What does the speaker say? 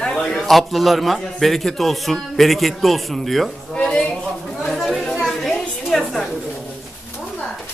Ablalarıma bereket olsun, bereketli olsun diyor. Ne istiyorsan.